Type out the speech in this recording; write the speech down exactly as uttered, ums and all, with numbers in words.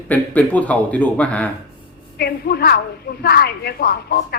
เป็นเป็นผู้เฒ่าที่ลูกมาหา เป็นผู้เฒ่าผู้ชายเนี่ยพ่อก็